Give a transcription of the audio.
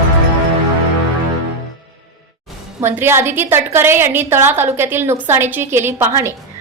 मंत्री आदिती तटकरे यांनी तळा तालुक्यातील नुकसानीची केली पाहणी.